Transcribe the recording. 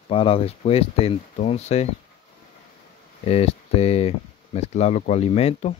Para después de entonces mezclarlo con alimento.